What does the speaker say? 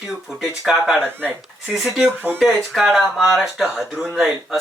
Footage का काढत नाही? सीसीटीव्ही फुटेज काढा, महाराष्ट्र हादरून जाईल.